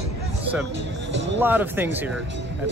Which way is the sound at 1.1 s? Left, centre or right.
Right.